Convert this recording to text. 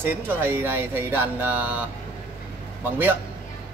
Xến cho thầy này, thầy đàn bằng miệng.